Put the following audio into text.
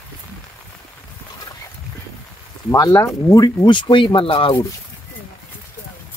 మళ్ళా ఊసిపోయి మళ్ళా ఆగుడు.